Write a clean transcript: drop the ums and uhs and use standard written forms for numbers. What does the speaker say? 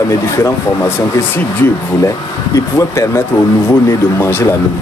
Mes différentes formations que si Dieu voulait, il pouvait permettre aux nouveau-nés de manger la nourriture.